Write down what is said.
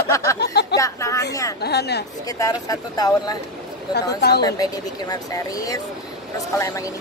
Nggak, nahannya. Nahannya. Sekitar 1 tahun lah. 1 tahun sampai pede bikin web series. Terus kalau emang ini